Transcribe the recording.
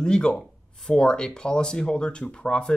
Legal for a policyholder to profit.